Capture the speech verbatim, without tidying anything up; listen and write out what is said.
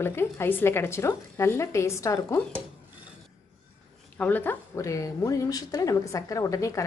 உங்களுக்கு ஐஸில் கிடச்சிரும். நல்ல டேஸ்ட்டாக இருக்கும். அவ்வளோதான், ஒரு மூணு நிமிஷத்தில் நமக்கு சர்க்கரை உடனே கரை.